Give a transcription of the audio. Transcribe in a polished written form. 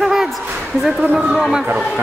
Из этого дурдома. Коробка.